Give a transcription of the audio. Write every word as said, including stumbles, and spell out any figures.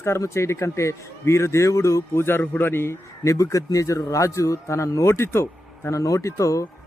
నమస్కారం చేయడం కంటే వీరు దేవుడు పూజార్హుడు అని నెబుకద్నెజరు రాజు తన నోటితో తన నోటితో.